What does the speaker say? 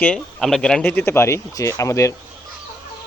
আমরা গ্যারান্টি দিতে পারি যে আমাদের।